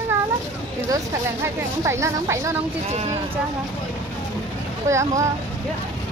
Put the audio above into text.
Nga la. I zo sak leng hai te, hong pai nawn, hong pai nawn, hong chi chi chi cha na. Koi a maw.